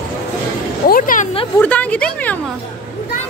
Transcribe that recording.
Oradan mı? Buradan gidilmiyor mu? Buradan.